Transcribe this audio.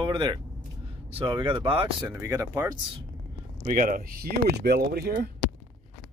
Over there. So we got the box and we got the parts. We got a huge bill over here.